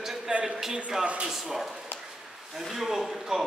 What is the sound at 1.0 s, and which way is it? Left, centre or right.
Speech, right.